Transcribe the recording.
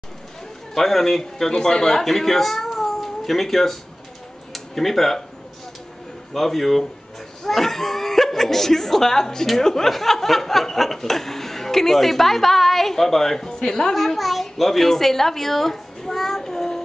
Bye, honey. Gotta go bye-bye. Give me a kiss. Give me a kiss. Give me a pat. Love you. She slapped you. Can you say bye-bye? Bye-bye. Say love you. Love you. Can you say love you?